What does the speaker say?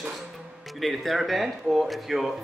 You need a TheraBand, or if you're